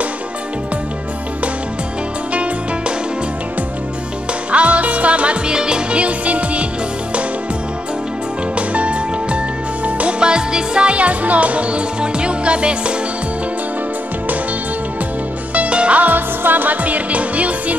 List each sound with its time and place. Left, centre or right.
4.5 s music: right
5.5 s music: right
8.5 s music: right
10.2 s music: right
15.5 s music: right
16.0 s music: right